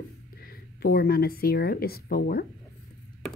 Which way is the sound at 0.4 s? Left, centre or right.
Left.